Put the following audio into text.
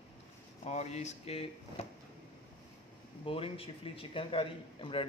और ये इसके बोरिंग शिफली चिकनकारी एम्ब्रॉयडरी।